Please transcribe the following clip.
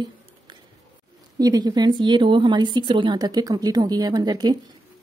ये देखिए फ्रेंड्स, ये रो हमारी 6 रो यहाँ तक के कंप्लीट हो गई है बन करके।